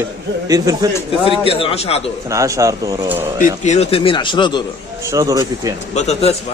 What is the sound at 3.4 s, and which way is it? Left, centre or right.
Speech, left.